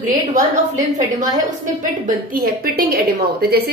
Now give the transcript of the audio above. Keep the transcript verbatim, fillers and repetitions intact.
Grade one of lymphoedema है उसमें पिट बनती है, पिटिंग एडेमा होता है। जैसे।